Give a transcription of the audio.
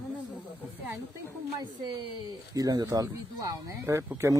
Assim, aí não tem como mais ser Ele ainda tá ali. Individual, né? É, porque é muito.